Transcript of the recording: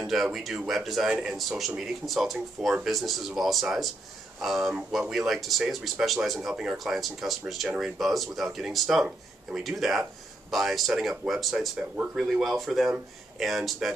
And we do web design and social media consulting for businesses of all size. What we like to say is we specialize in helping our clients and customers generate buzz without getting stung. And we do that by setting up websites that work really well for them and that